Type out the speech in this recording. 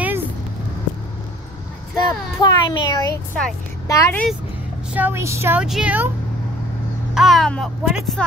Is the primary, sorry, that is, so we showed you what it's like.